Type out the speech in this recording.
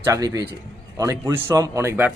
চাকরি পেয়েছে। অনেক পরিশ্রম, অনেক ব্যর্থ।